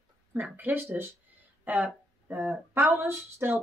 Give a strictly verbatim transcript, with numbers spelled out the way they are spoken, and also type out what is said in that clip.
Nou, Christus, uh, uh, Paulus stelt.